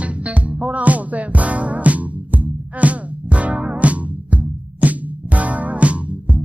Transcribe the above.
Hold on, Sam.